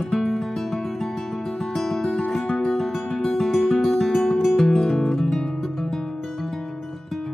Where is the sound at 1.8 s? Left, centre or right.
Centre.